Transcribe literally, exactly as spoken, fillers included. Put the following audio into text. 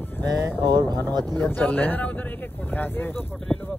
मैं और भानुमति हम चल रहे हैं यहाँ से।